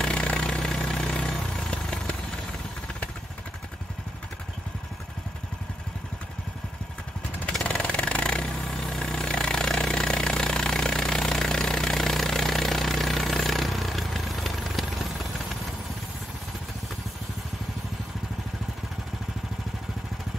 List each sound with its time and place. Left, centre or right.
0.0 s vehicle: centre
7.6 s vehicle: centre
8.5 s vehicle: centre